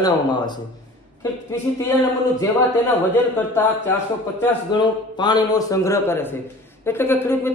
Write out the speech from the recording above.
બનાવવામાં આવે છે. પછી ત્રીજા નંબરનું, જેવા તેના વજન કરતા 450 ગણો પાણીનો સંગ્રહ કરે છે. એટલે કે ખેડૂત.